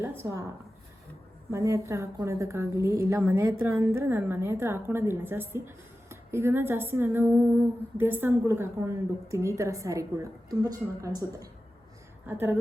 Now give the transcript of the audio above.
So ಮನೆ ಹತ್ರ ಹಾಕ್ಕೊಳೋದಕ್ಕಾಗಲಿ, ಇಲ್ಲ ಮನೆ ಹತ್ರ ಅಂದರೆ ನಾನು ಮನೆ ಹತ್ರ ಹಾಕ್ಕೊಳೋದಿಲ್ಲ ಜಾಸ್ತಿ. ಇದನ್ನು ಜಾಸ್ತಿ ನಾನು ದೇವಸ್ಥಾನಗಳ್ಗೆ ಹಾಕೊಂಡು ಹೋಗ್ತೀನಿ. ಈ ಥರ ಸ್ಯಾರಿಗಳ್ನ ತುಂಬ ಚೆನ್ನಾಗಿ ಕಾಣಿಸುತ್ತೆ ಆ ಥರದ್ದು.